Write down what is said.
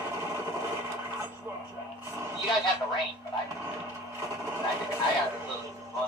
You guys have the range, but I got a little.